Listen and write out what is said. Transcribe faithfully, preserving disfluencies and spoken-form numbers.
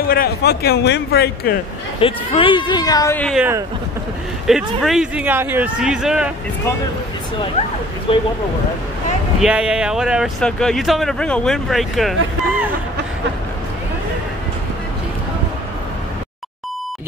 With a fucking windbreaker. It's freezing out here. It's freezing out here, Caesar. It's colder. It's like, it's way warmer wherever. Yeah, yeah, yeah, whatever, so good. You told me to bring a windbreaker.